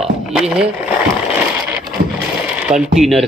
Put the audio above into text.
ये है कंटेनर।